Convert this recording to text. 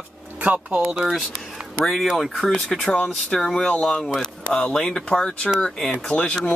Cup holders, radio and cruise control on the steering wheel, along with lane departure and collision